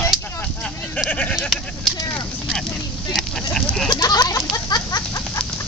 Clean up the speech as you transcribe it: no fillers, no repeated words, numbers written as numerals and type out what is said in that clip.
Nice.